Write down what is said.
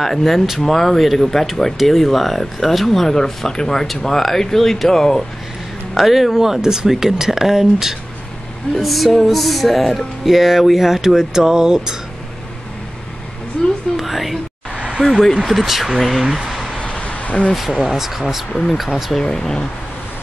And then tomorrow we have to go back to our daily lives. I don't want to go to fucking work tomorrow. I really don't. I didn't want this weekend to end. It's so sad. Yeah, we have to adult. Bye. We're waiting for the train. I'm in full ass cosplay. I'm in cosplay right now.